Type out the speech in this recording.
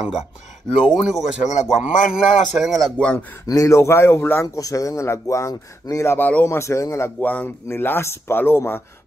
Lo único que se ve en el Aguán, más nada se ve en el Aguán. Ni los gallos blancos se ven en el Aguán, ni la paloma se ve en el Aguán, ni las palomas.